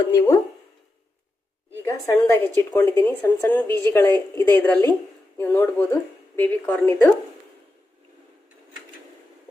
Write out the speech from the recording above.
ನೀವು ಈಗ ಸಣ್ಣದಾಗಿ ಹೆಚ್ಚಿಟ್ಕೊಂಡಿದ್ದೀನಿ. ಸಣ್ಣ ಸಣ್ಣ ಬೀಜಗಳ ಇದೆ ಇದರಲ್ಲಿ, ನೀವು ನೋಡ್ಬೋದು. ಬೇಬಿ ಕಾರ್ನ್ ಇದು.